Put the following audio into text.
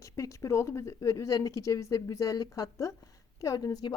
Kipir kipir oldu. Böyle üzerindeki cevizde bir güzellik kattı. Gördüğünüz gibi.